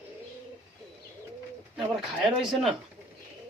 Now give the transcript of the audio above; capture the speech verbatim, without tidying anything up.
আবার খায়া রয়েছে না।